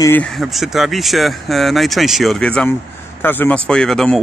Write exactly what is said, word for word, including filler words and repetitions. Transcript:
Przy Travisie najczęściej odwiedzam. Każdy ma swoje, wiadomo,